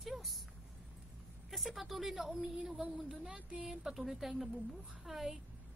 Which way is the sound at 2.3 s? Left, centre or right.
Centre.